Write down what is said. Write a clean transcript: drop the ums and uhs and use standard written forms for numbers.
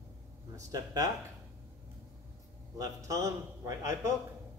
I'm going to step back, left tongue, right eye poke.